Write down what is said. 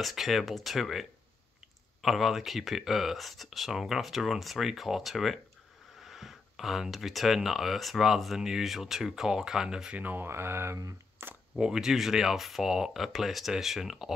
Cable to it. I'd rather keep it earthed, so I'm going to have to run 3 core to it and return that earth rather than the usual 2 core kind of, you know, what we'd usually have for a PlayStation